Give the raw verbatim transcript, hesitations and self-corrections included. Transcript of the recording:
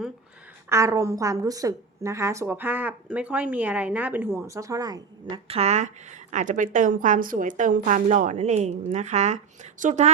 อารมณ์ความรู้สึกนะคะ สุขภาพไม่ค่อยมีอะไรน่าเป็นห่วงสักเท่าไหร่นะคะ อาจจะไปเติมความสวยเติมความหล่อนั่นเองนะคะ สุดท้าย